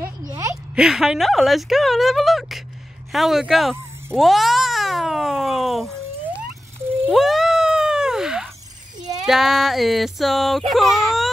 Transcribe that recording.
Yeah, I know. Let's go. Let's have a look. How we go. Wow! Wow! That is so cool.